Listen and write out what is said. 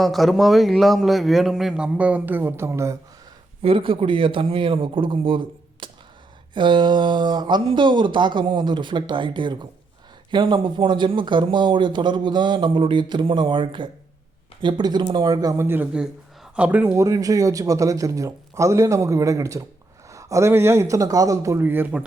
கர்மாவே இல்லாமல் வேணும்னே நம்ம வந்து ஒருத்தவங்களை வெறுக்கக்கூடிய தன்மையை நம்ம கொடுக்கும்போது அந்த ஒரு தாக்கமும் வந்து ரிஃப்ளெக்ட் ஆகிட்டே இருக்கும். ஏன்னா நம்ம போன ஜென்ம கர்மாவுடைய தொடர்பு தான் நம்மளுடைய திருமண வாழ்க்கை. எப்படி திருமண வாழ்க்கை அமைஞ்சிருக்கு அப்படின்னு ஒரு நிமிஷம் யோசித்து பார்த்தாலே தெரிஞ்சிடும். அதுலேயே நமக்கு விடை கிடச்சிரும். அதேமாதிரி ஏன் இத்தனை காதல் தோல்வி ஏற்பட்டு?